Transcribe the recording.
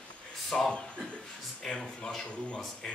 Sam, z eno flašo ruma, z.